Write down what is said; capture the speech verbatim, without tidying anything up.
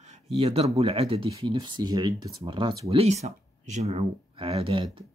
هي ضرب العدد في نفسه عدة مرات وليس جمع أعداد.